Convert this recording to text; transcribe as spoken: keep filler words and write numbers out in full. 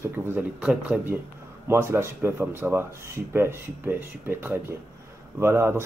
J'espère que vous allez très très bien. Moi, c'est la super femme, ça va super super super très bien. Voilà, dans